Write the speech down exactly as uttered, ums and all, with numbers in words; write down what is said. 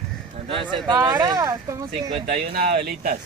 Entonces, Para, ¿cómo que? cincuenta y una velitas.